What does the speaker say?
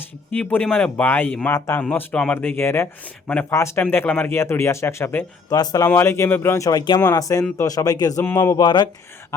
কি পরিমাণে ভাই মাথা নষ্ট আমার দেখে এরা, মানে ফার্স্ট টাইম দেখলাম আর কি এতটি হাঁস একসাথে। তো আসসালামু আলাইকুম এভরিওয়ান, সবাই কেমন আছেন? তো সবাইকে জুম্মা মুবারক।